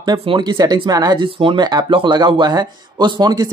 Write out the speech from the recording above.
अपने फोन की सेटिंग्स में आना है, जिस फोन में ऐप लॉक लगा हुआ है उस फोन की।